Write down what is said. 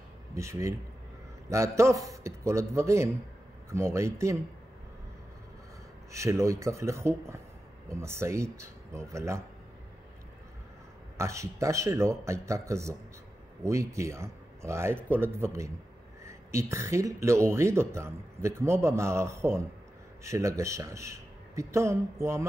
בשביל לעטוף את כל הדברים כמו רהיטים, שלא יתלכלכו במשאית, בהובלה. השיטה שלו הייתה כזאת: הוא הגיע, ראה את כל הדברים, התחיל להוריד אותם, וכמו במערכון של הגשש, פתאום הוא אמר.